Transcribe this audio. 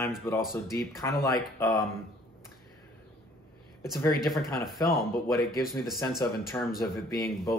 But also deep, kind of like, it's a very different kind of film, but what it gives me the sense of in terms of it being both